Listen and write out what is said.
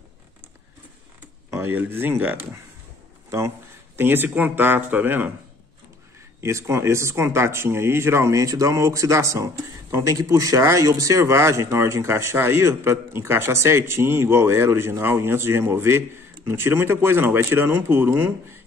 Ó, e ele desengata. Então, tem esse contato, tá vendo? E esses contatinhos aí, geralmente dá uma oxidação. Então tem que puxar e observar, gente, na hora de encaixar aí, ó, pra encaixar certinho, igual era original, e antes de remover, não tira muita coisa não, vai tirando um por um.